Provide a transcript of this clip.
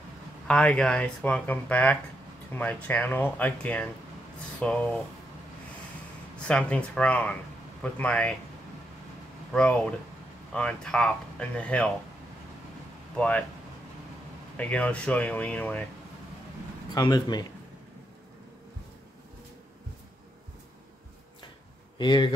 Hi guys, welcome back to my channel again. So, something's wrong with my road on top in the hill, but I'm gonna show you anyway. Come with me. Here.